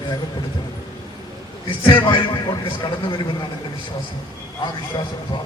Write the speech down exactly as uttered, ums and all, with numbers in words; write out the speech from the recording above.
രേഖപ്പെടുത്തുന്നത്. നിശ്ചയമായും കോൺഗ്രസ് കടന്നു വരുമെന്നാണ് എന്റെ വിശ്വാസം. ആ വിശ്വാസം.